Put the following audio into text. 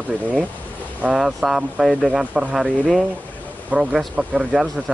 Ini sampai dengan per hari ini progres pekerjaan secara